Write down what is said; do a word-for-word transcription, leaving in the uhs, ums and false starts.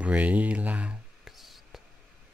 Relaxed.